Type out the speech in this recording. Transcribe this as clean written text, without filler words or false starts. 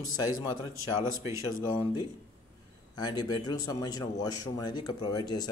Size మాత్రం చాలా స్పేషియస్గా ఉంది. అండ్ ఈ బెడ్రూమ్కి సంబంధించిన వాష్రూమ్ అనేది ఇక్కడ ప్రొవైడ్ చేశారు.